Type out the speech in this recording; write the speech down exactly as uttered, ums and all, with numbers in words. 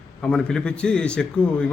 మమ్మల్ని పిలిపించి ఈ చెక్కు.